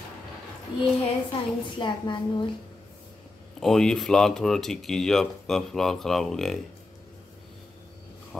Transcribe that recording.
ये है science lab manual. और ये फ्लावर थोड़ा ठीक कीजिए, आपका फ्लावर ख़राब हो गया है।